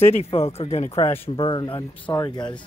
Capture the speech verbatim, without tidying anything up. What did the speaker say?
City folk are gonna crash and burn. I'm sorry, guys.